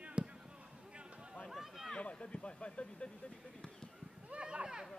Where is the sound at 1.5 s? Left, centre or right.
Centre.